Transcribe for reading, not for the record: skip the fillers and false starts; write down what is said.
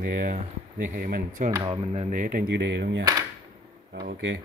Thì liên hệ mình, số điện thoại mình để trên tiêu đề luôn nha. Rồi, ok.